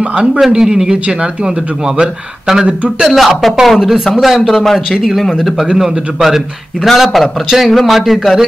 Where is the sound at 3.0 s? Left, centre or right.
Centre.